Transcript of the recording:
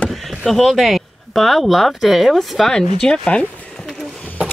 The whole day. But I loved it. It was fun. Did you have fun? Mm-hmm.